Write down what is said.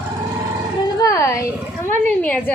দাদা ভাই, আমারে নিয়া যাও।